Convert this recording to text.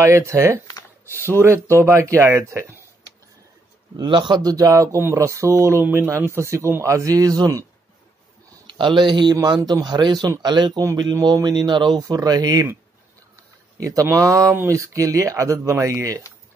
आयत है, सूरह तौबा की आयत है। लक़द जाअकुम रसूलुम मिन अनफुसिकुम अज़ीज़ुन अलैहि मा अंतुम हरीसुन अलैकुम बिल मोमिनीना रऊफुर रहीम। ये तमाम इसके लिए आदत बनाइए।